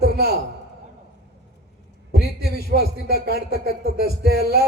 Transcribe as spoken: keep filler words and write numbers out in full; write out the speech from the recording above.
ಪ್ರೀತಿ ವಿಶ್ವಾಸದಿಂದ ಕಾಣ್ತಕ್ಕಂಥದ್ದಷ್ಟೇ ಅಲ್ಲ.